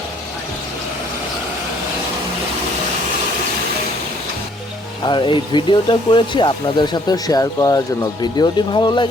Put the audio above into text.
আর এই ভিডিওটা করেছি আপনাদের সাথে শেয়ার করার জন্য। ভিডিওটি ভালো লাগে।